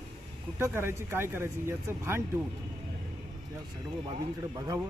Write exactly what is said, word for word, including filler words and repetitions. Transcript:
कुठं करायची, काय करायची याचं भान ठेवून या सर्व बाबींकडे बघावं.